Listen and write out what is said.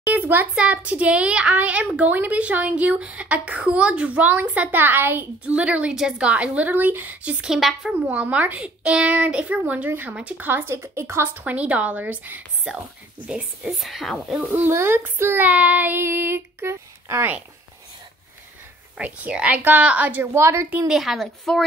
What's up? Today I am going to be showing you a cool drawing set that I literally just got. I literally just came back from Walmart, and if you're wondering how much it cost, it cost $20. So this is how it looks like. All right, right here. I got a water thing. They had like four.